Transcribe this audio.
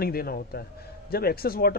नहीं देना होता है। जब एक्सेस वाटर